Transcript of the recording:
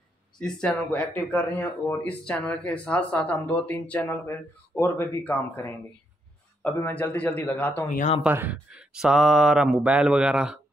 इस चैनल को एक्टिव कर रहे हैं और इस चैनल के साथ साथ हम 2-3 चैनल पर और पे भी काम करेंगे। अभी मैं जल्दी जल्दी लगाता हूँ यहाँ पर सारा मोबाइल वगैरह।